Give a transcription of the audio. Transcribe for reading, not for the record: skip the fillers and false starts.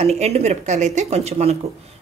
కానీ ఎండుమిరపకాయలు అయితే కొంచెం మనకు